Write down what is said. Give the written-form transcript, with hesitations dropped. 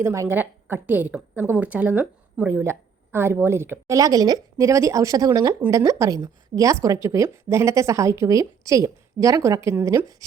ഇത് ഭയങ്കര കട്ടിയായിരിക്കും, നമുക്ക് മുറിച്ചാലൊന്നും മുറിയൂല, ആരുപോലെ ഇരിക്കും. ഗലാഗലിന് നിരവധി ഔഷധ ഗുണങ്ങൾ ഉണ്ടെന്ന് പറയുന്നു. ഗ്യാസ് കുറയ്ക്കുകയും ദഹനത്തെ സഹായിക്കുകയും ചെയ്യും. ജ്വരം കുറയ്ക്കുന്നതിനും.